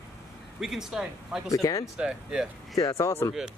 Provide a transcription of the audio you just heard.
We can stay. Michael said we can stay. Yeah. Yeah, that's awesome. We're good.